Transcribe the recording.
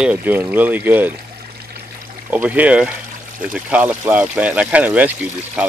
They are doing really good. Over here, there's a cauliflower plant, and I kind of rescued this cauliflower.